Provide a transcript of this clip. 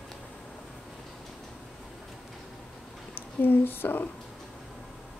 Here's some.